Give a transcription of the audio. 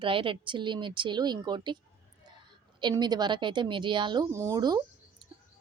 Dry red chilli మిర్చీలు, ఇంకోటి 8 వరకు అయితే మిరియాలు, 3.